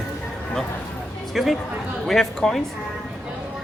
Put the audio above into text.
No. Excuse me? We have coins?